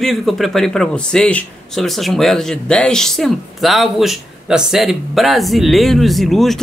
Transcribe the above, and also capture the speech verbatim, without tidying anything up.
Que eu preparei para vocês sobre essas moedas de dez centavos da série Brasileiros Ilustres.